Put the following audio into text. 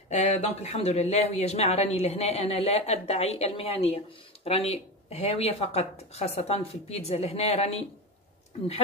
Donc الحمد لله. ويا جماعة راني لهنا أنا لا ادعي المهنية، راني هاوية فقط، خاصة في البيتزا. لهنا راني نحب.